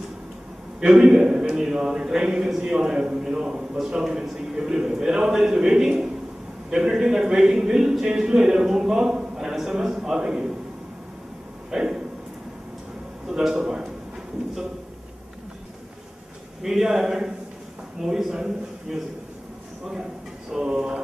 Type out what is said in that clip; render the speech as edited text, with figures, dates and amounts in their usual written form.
Everywhere. I mean, on a train you can see, on a bus stop you can see, everywhere. Wherever there is a waiting, definitely that waiting will change to either a phone call or an SMS or a game. Right? So that's the point. So media, I meant movies and music. Okay. So.